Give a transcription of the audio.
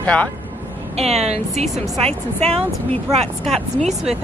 Pat. And see some sights and sounds. We brought Scott's niece with